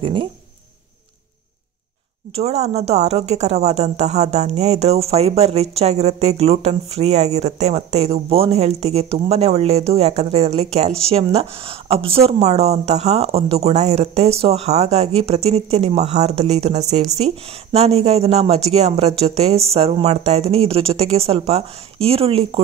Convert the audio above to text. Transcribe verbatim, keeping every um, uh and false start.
ಇದ್ದೀನಿ. ಜೋಳ ಅನ್ನೋದು ಆರೋಗ್ಯಕರವಾದಂತಹ ಧಾನ್ಯ. ಇದು ಫೈಬರ್ ರಿಚ್ ಆಗಿರುತ್ತೆ, ಗ್ಲೂಟನ್ ಫ್ರೀ ಆಗಿರುತ್ತೆ ಮತ್ತು ಇದು ಬೋನ್ ಹೆಲ್ತಿಗೆ ತುಂಬಾ ಒಳ್ಳೆಯದು. ಯಾಕಂದರೆ ಇದರಲ್ಲಿ ಕ್ಯಾಲ್ಶಿಯಂನ ಅಬ್ಸರ್ವ್ ಮಾಡುವಂತಹ ಒಂದು ಗುಣ ಇರುತ್ತೆ. ಸೊ ಹಾಗಾಗಿ ಪ್ರತಿನಿತ್ಯ ನಿಮ್ಮ ಆಹಾರದಲ್ಲಿ ಇದನ್ನು ಸೇವಿಸಿ. ನಾನೀಗ ಇದನ್ನು ಮಜ್ಜಿಗೆ ಅಮ್ರದ ಜೊತೆ ಸರ್ವ್ ಮಾಡ್ತಾ ಇದ್ದೀನಿ. ಇದ್ರ ಜೊತೆಗೆ ಸ್ವಲ್ಪ ಈರುಳ್ಳಿ ಕೂಡ.